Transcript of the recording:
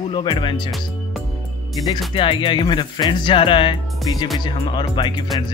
Full of adventures. ये देख सकते हैं आगे आगे मेरा फ्रेंड्स जा रहा है, पीछे पीछे हम और बाकी फ्रेंड्स।